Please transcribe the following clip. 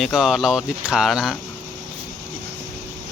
นี่ก็เรายึดขาแล้วนะฮะ